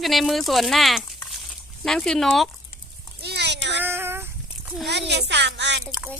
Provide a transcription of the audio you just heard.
อยู่ในมือสวนน่ะ นั่นคือนก นี่ไงนะ นั่นเนี่ยสามอัน